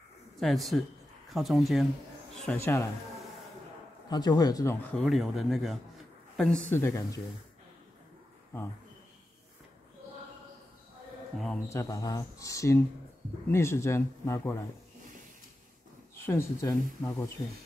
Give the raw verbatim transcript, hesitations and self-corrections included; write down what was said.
再次靠中间甩下来，它就会有这种河流的那个奔四的感觉啊。然后我们再把它心逆时针拉过来，顺时针拉过去。